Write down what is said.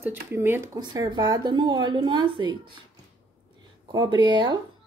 De pimenta conservada no óleo ou no azeite. Cobre ela.